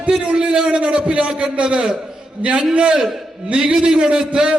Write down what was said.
ത്തിനുള്ളിലാണ് നടപ്പിലാക്കേണ്ടത്. ഞങ്ങൾ നികുതി കൊടുത്ത്.